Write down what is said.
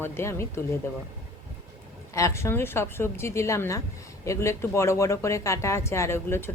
মধ্যে আমি তুলে দেব। একসঙ্গে সব সবজি দিলাম না, এগুলো একটু বড় বড় করে কাটা আছে আর ওগুলো ছোট।